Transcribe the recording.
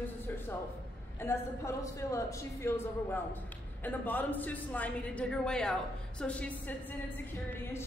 Loses herself, and as the puddles fill up, she feels overwhelmed. And the bottom's too slimy to dig her way out, so she sits in insecurity and she